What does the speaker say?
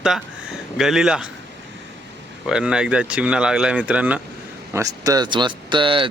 आता गलीला पण एकदा चिमणा लागला मित्रांनो. मस्तच मस्तच.